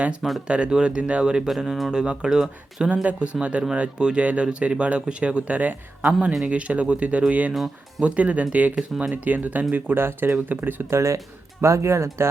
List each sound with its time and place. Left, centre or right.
0.2 s speech: centre
0.4 s speech: right
1.5 s speech: centre
1.9 s speech: centre
2.9 s speech: right
7.5 s speech: centre
8.0 s speech: right
8.7 s speech: centre
9.2 s speech: right
10.5 s speech: right
10.8 s speech: right